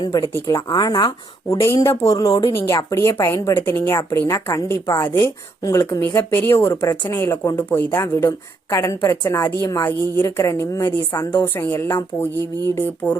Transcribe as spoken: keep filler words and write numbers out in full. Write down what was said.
பயன்படுத்திக்கலாம். ஆனால் உடைந்த பொருளோடு நீங்கள் அப்படியே பயன்படுத்தினீங்க அப்படின்னா கண்டிப்பாக அது உங்களுக்கு மிகப்பெரிய ஒரு பிரச்சனையில கொண்டு போய் தான் விடும். கடன் பிரச்சனை அதிகமாகி இருக்கிற நிம்மதி சந்தோஷம் எல்லாம் போய் வீடு பொருள்.